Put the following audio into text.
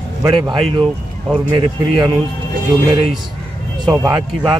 बड़े भाई लोग और मेरे प्रिय अनुज, जो मेरे इस सौभाग्य की बात।